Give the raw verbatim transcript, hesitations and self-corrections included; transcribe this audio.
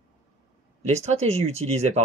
Les stratégies utilisées par